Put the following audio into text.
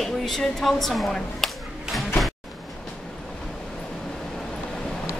Well, you should have told someone.